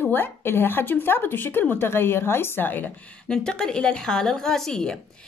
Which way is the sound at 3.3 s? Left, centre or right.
Centre.